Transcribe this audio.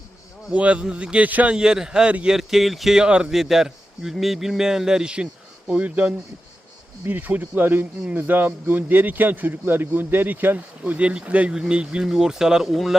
Boğazınızı geçen yer her yer tehlikeye arz eder. Yüzmeyi bilmeyenler için. O yüzden bir çocuklarımıza gönderirken, çocukları gönderirken özellikle yüzmeyi bilmiyorsalar onlar.